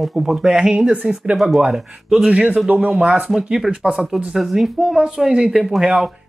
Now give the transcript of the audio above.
.com.br ainda, se inscreva agora. Todos os dias eu dou o meu máximo aqui para te passar todas essas informações em tempo real.